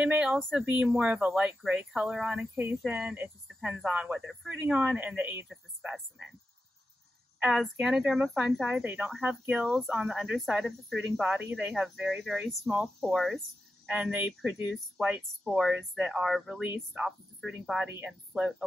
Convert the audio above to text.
They may also be more of a light gray color on occasion. It just depends on what they're fruiting on and the age of the specimen. As Ganoderma fungi, they don't have gills on the underside of the fruiting body. They have very, very small pores, and they produce white spores that are released off of the fruiting body and float